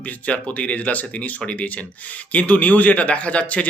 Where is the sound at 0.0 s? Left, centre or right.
Left.